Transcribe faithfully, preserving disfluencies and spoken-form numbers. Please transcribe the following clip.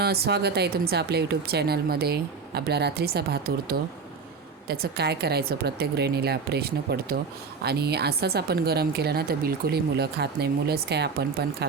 स्वागत आहे तुमचं आपल्या यूट्यूब चॅनलमध्ये. आपला रात्रीचा भात उरतो, त्याचं काय करायचं प्रत्येक गृहिणीला प्रश्न पडतो. आणि असाच आपण गरम केला ना तर बिलकुलही मुलं खात नाही. मुलंच काय, आपण पण खात.